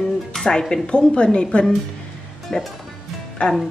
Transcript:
ใส่เป็นพุงเพิ่นนี่เพิ่นแบบ